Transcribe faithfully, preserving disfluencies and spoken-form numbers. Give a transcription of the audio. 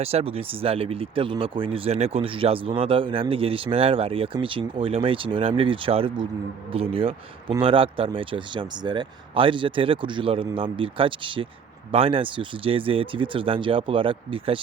Arkadaşlar, bugün sizlerle birlikte Luna Coin üzerine konuşacağız. Luna'da önemli gelişmeler var. Yakım için, oylama için önemli bir çağrı bulunuyor. Bunları aktarmaya çalışacağım sizlere. Ayrıca Terra kurucularından birkaç kişi Binance C E O'su C Z'ye Twitter'dan cevap olarak birkaç